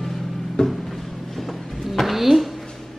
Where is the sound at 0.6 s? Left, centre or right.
Centre.